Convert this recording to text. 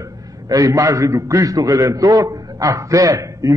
É a imagem do Cristo Redentor, a fé em